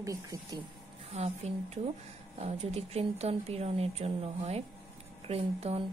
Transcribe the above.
বিকৃতি half into, যদি কৃন্তন পীড়নের জন্য হয়, কৃন্তন।